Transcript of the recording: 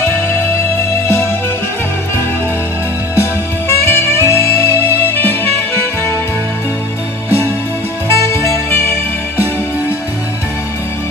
(no speech)